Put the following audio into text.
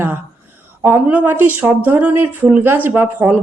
না। অম্ল মাটি সব ধরনের ফুল গাছ বা ফল।